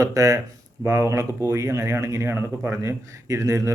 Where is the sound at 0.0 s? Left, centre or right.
Right.